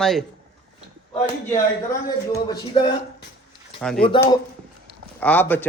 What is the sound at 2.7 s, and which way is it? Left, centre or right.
Speech, left.